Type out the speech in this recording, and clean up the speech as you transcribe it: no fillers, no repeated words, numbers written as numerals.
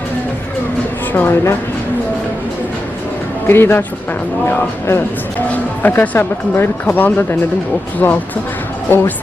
Şöyle. Griyi daha çok beğendim ya. Evet. Arkadaşlar, bakın, böyle bir kaban da denedim. Bu 36. Oversize.